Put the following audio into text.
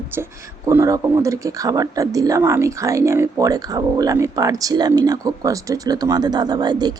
হচ্ছে। কোনো রকম ওদেরকে খাবারটা দিলাম, আমি খাইনি, আমি পরে খাবো বলে আমি পারছিলামই না, খুব কষ্ট হচ্ছিলো। তোমাদের দাদাভাই দেখে।